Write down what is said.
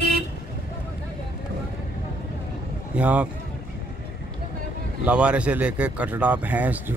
यहाँ लवारे से लेके कटड़ा, भैंस,